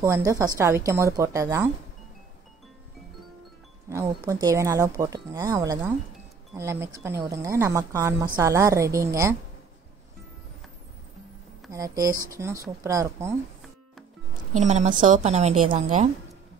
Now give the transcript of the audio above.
உப்பு வந்து ஃபஸ்ட்டு அவிக்கும் போது போட்டது தான். உப்பும் தேவையான அளவு போட்டுக்கோங்க. அவ்வளோதான். நல்லா மிக்ஸ் பண்ணி விடுங்க. நம்ம கார்ன் மசாலா ரெடிங்க. நல்லா டேஸ்ட்னும் சூப்பராக இருக்கும். இனிமேல் நம்ம சர்வ் பண்ண வேண்டியதாங்க.